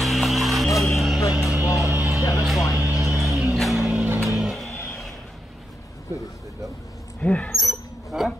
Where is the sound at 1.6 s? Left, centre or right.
Left.